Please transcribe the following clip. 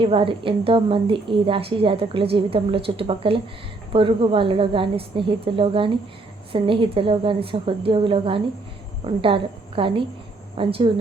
వారు ఎంతోమంది ఈ రాశి జాతకుల జీవితంలో చుట్టుపక్కల పొరుగు వాళ్ళలో కానీ, స్నేహితుల్లో కానీ, సన్నిహితులో కానీ, సహోద్యోగులో కానీ ఉంటారు. కానీ మంచి.